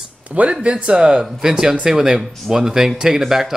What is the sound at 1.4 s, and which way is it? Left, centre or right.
Speech, centre.